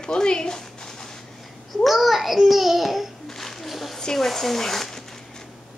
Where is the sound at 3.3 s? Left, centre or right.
Centre.